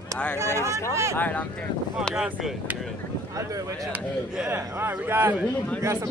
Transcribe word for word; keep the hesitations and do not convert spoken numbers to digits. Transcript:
All right, baby. All right, I'm here. Oh, you're good. You're in. I'll do it with you. Yeah. All right, we got, we got some.